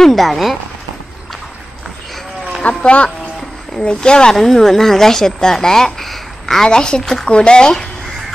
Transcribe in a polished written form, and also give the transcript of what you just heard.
ഉണ്ടാണ്. അപ്പോൾ എന്തൊക്കെയാ പറഞ്ഞു പോകുന്ന ആകാശത്തോടെ, ആകാശത്ത് കൂടെ.